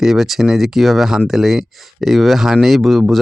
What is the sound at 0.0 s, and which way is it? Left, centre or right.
Speech, centre.